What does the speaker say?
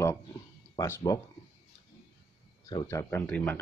Blog Pasbok. Saya ucapkan terima